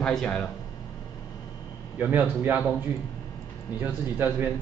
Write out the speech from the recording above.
拍起来了。有没有涂鸦工具？你就自己在这边。